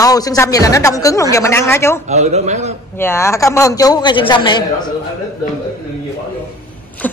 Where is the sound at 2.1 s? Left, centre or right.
Centre.